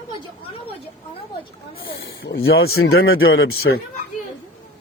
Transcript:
Bacı, ana bacı, ana bacı, ana bacı. Yasin demedi öyle bir şey. Ana bacı.